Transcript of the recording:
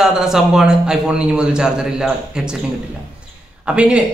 സംഭവമാണ് ഐഫോണിന് ഇനി മുതൽ ചാർജർ ഇല്ല, ഹെഡ്സെറ്റും കിട്ടില്ല. അപ്പോൾ ഇനി.